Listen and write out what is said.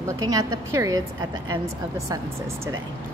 Looking at the periods at the ends of the sentences today.